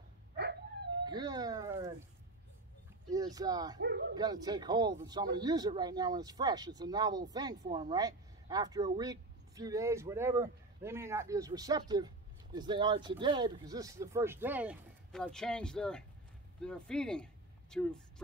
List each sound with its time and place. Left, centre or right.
1.0 s speech: centre
3.1 s speech: centre
3.8 s speech: right
4.2 s speech: centre
7.6 s speech: right
7.9 s speech: centre